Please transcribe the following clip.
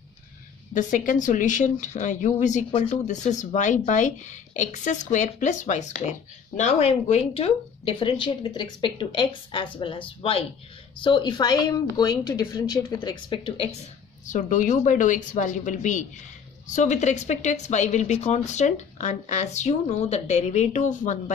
The second solution, u is equal to, this is y by x square plus y square. Now I am going to differentiate with respect to x as well as y. So if I am going to differentiate with respect to x, so dou u by dou x value will be, so with respect to x, y will be constant, and as you know, the derivative of 1 by